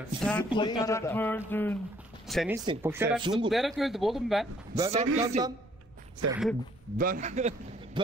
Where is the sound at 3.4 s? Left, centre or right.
Centre.